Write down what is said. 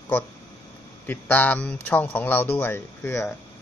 กด ติดตามช่องของเราด้วยเพื่อ